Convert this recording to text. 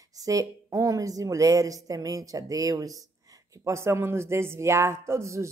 Ser homens e mulheres tementes a Deus, que possamos nos desviar todos os